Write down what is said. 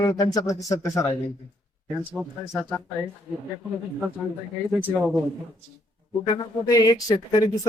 त्यांचा प्रतिसाद कसा राहिला इथे? त्यांचा पैसा चांगला आहे, टेक्नॉलॉजी चांगला आहे, काही त्यांच्या बाबत कुठे ना कुठे एक शेतकरी दुसरा.